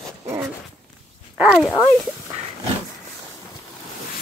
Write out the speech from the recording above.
And I always.